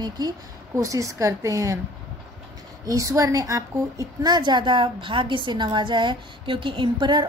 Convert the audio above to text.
की कोशिश करते हैं। ईश्वर ने आपको इतना ज़्यादा भाग्य से नवाजा है, क्योंकि एम्परर।